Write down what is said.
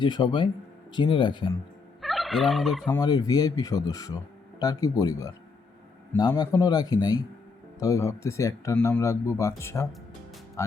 যে সবাই চিনে রাখেন, এরা আমাদের খামারের ভিআইপি সদস্য, টার্কি পরিবার। নাম এখনও রাখি নাই, তবে ভাবতেছি একটার নাম রাখবো বাদশা। আর।